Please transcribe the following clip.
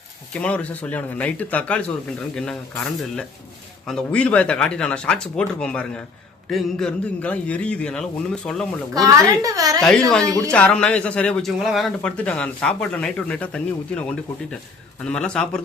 முக்கியமான ஒரு விஷயம் சொல்லி ஆகணுங்க. நைட்டு தக்காளி சோறு கிண்டுறதுக்கு என்னங்க கரண்ட் இல்லை. அந்த உயிர் பயத்தை காட்டிட்டான். நான் ஷார்ட்ஸ் போட்டிருப்பேன் பாருங்க. அப்படியே இங்க இருந்து இங்கெல்லாம் எரியுது. என்னால ஒண்ணுமே சொல்ல முடியல. ஓடி போய் தயிர் வாங்கி குடிச்சு அரை மணி நேரம் கழிச்சு தான் சரியா போச்சு. இவங்கெல்லாம் வேணான்ட்டு படுத்துட்டாங்க. அந்த சாப்பாட்டுல நைட் ஒரு நைட்டா தண்ணி ஊற்றி நான் கொண்டு கொட்டிட்டேன். அந்த மாதிரிலாம் சாப்பிட்றது.